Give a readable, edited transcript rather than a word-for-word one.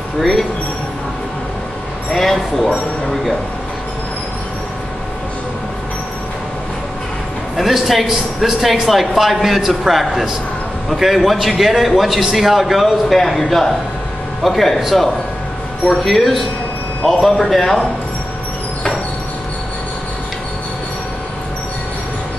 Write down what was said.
3, and 4. There we go. And this takes like 5 minutes of practice. Okay, once you get it, once you see how it goes, bam, you're done. Okay, so 4 cues, all bumper down.